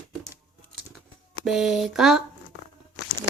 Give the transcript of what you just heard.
메가.